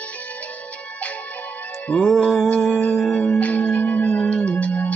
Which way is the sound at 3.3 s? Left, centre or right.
Left.